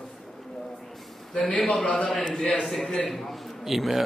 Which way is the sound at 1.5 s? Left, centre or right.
Left.